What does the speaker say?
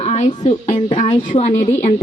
ఆయుష్ అనేది ఎంత.